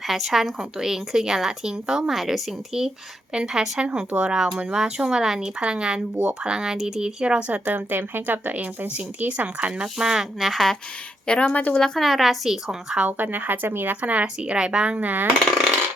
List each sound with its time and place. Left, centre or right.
0.1 s a woman's voice: centre
5.5 s speech: right
9.6 s a woman's voice: centre
11.3 s a woman's voice: left
11.8 s a woman's voice: centre
13.1 s speech: right
14.0 s speech: right
15.0 s speech: right